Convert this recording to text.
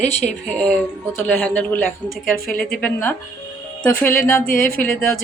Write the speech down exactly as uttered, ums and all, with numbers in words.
সেই বোতলের হ্যান্ডেলগুলো এখন থেকে আর ফেলে দিবেন না। তো ফেলে না দিয়ে ফেলে দেওয়া।